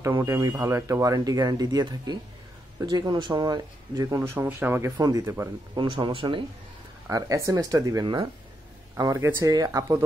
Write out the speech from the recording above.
মোটামুটি আমি ভালো একটা ওয়ারেন্টি গ্যারান্টি দিয়ে থাকি। তো যে কোনো সময় যে কোনো সমস্যা আমাকে ফোন দিতে পারেন, কোনো সমস্যা নেই। আর SMSটা দিবেন না, আমার কাছে আপাতত।